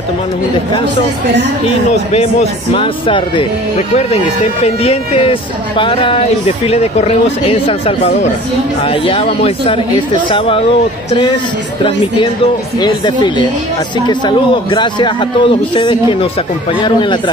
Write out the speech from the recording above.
Tomarnos un descanso y nos vemos más tarde. Recuerden, estén pendientes para el desfile de correos en San Salvador. Allá vamos a estar este sábado 3 transmitiendo el desfile. Así que saludos, gracias a todos ustedes que nos acompañaron en la transmisión.